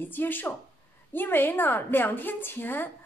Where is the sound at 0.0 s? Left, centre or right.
Left.